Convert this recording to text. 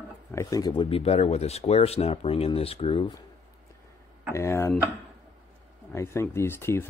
I think it would be better with a square snap ring in this groove. And I think these teeth